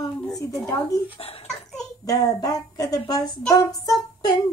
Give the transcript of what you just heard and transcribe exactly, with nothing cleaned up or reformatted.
You see the doggy? The back of the bus bumps up and